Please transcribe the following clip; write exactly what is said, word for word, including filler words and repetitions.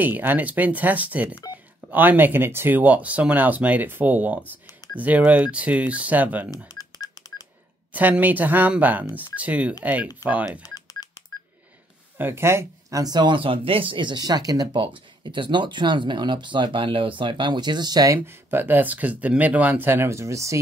And it's been tested. I'm making it two watts. Someone else made it four watts. zero two seven. ten meter ham bands, two eight five. Okay, and so on and so on. This is a shack in the box. It does not transmit on upper sideband, lower sideband, which is a shame, but that's 'cause the middle antenna is a receiver.